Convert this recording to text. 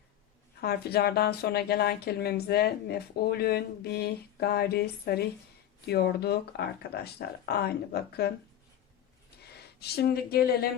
Harfi cardan sonra gelen kelimemize mef'ulün bih gayri sarih diyorduk arkadaşlar. Aynı bakın. Şimdi gelelim.